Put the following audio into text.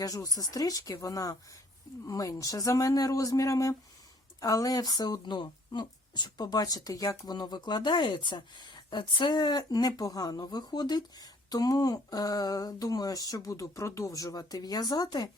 В'яжу сестрички, вона менше за мене розмірами, але все одно, ну, щоб побачити, як воно викладається, це непогано виходить, тому думаю, що буду продовжувати в'язати.